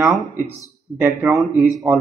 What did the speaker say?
Now its background is all.